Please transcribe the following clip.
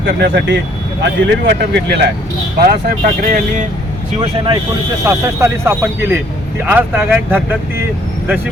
करण्यासाठी आज जिलेबी वाटप घेतलेला आहे. बाळासाहेब ठाकरे यांनी शिवसेना 1966 साली स्थापन केली. ती आज तागायत धगधगती जशी.